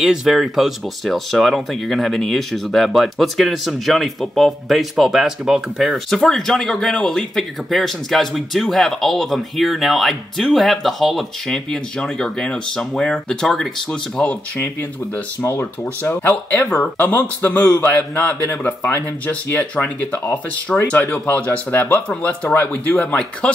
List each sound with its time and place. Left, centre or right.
0.0 s speech: centre
14.6 s speech: left
18.8 s speech: left
19.2 s speech: left